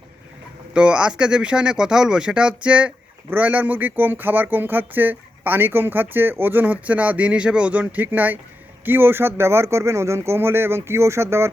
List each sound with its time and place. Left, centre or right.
0.7 s speech: centre; by 11.5 s right